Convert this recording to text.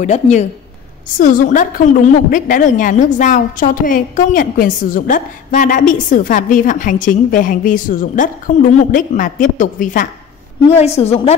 Đất như sử dụng đất không đúng mục đích đã được nhà nước giao, cho thuê, công nhận quyền sử dụng đất và đã bị xử phạt vi phạm hành chính về hành vi sử dụng đất không đúng mục đích mà tiếp tục vi phạm. Người sử dụng đất.